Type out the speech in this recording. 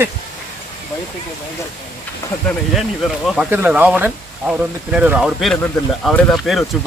பக்கத்துல ராவணன், அவர் வந்து பின்னாடி அவர் பேர் என்னன்னு தெரியல, அவரே தான் பேர் வச்சு.